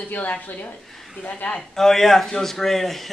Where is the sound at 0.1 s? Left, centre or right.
Left.